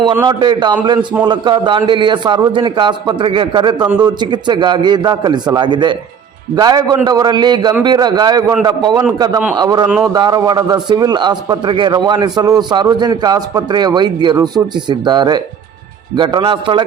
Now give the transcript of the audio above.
108 ambulance ಮೂಲಕ ದಾಂಡೇಲಿಯ ಸಾರ್ವಜನಿಕ ಆಸ್ಪತ್ರೆಗೆ ಕರೆತಂದು ಚಿಕಿತ್ಸೆಗಾಗಿ ದಾಖಲಿಸಲಾಗಿದೆ. ಗಾಯಗೊಂಡವರಲ್ಲಿ ಗಂಭೀರ ಗಾಯಗೊಂಡ ಪವನ್ ಕದಂ ಅವರನ್ನು ಧಾರವಾಡದ ಸಿವಿಲ್ ಆಸ್ಪತ್ರೆಗೆ ರವಾನಿಸಲು ಸಾರ್ವಜನಿಕ ಆಸ್ಪತ್ರೆಯ ವೈದ್ಯರು ಸೂಚಿಸಿದ್ದಾರೆ. ಘಟನಾ ಸ್ಥಳಕ್ಕೆ.